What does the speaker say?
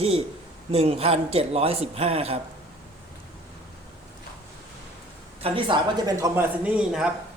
ที่ 1,715 ครับ คันที่ 3 ก็จะเป็นทอมมาซินี่นะครับ